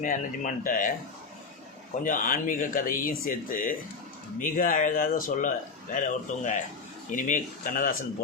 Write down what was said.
மேனேஜ்மெண்ட்டை கொஞ்சம் ஆன்மீக கதையையும் சேர்த்து மிக அழகாக சொல்ல வேறு ஒருத்தவங்க இனிமேல் கண்ணதாசன்.